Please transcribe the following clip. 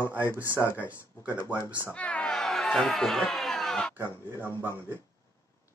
Air besar guys, bukan nak buang air besar. Cangkung eh. Belakang dia, lambang dia.